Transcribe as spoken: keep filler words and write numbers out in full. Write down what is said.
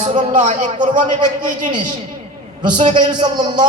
রাসূলুল্লাহ, এই কোরবানিটা কি জিনিস? রাসূল করিম সাল্লাল্লাহু।